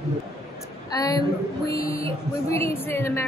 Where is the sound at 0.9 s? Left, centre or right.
Centre.